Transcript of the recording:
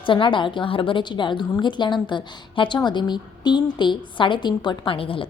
चणा डाळ किंवा हरभऱ्याची डाळ धुवून घेतल्यानंतर ह्याच्यामध्ये मी 3 ते 3.5 पट पाणी घालत.